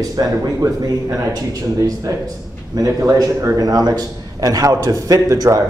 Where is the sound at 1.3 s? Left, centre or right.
Right.